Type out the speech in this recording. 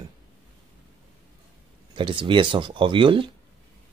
That is VS of ovule.